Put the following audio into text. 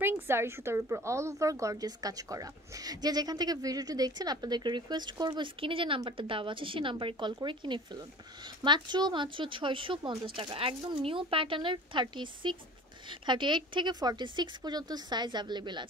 Pink জারি সুতার উপর all over gorgeous কাজ করা। যে যেখান থেকে ভিডিওটি দেখছেন, আপনাদেরকে রিকোয়েস্ট করবো, স্ক্রিনে যে নাম্বারটা দেওয়া আছে সেই নাম্বারে কল করে কিনে ফেলুন। মাত্র মাত্র 650 টাকা। একদম নিউ প্যাটার্নের 36, 38 থেকে 46 পর্যন্ত সাইজ অ্যাভেলেবেল আছে।